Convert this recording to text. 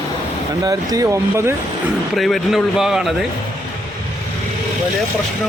2009 പ്രൈവറ്റിന്റെ ഉൾഭാഗമാണത്. വലിയ പ്രശ്നം.